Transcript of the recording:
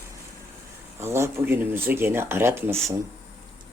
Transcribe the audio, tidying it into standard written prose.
Allah bugünümüzü gene aratmasın.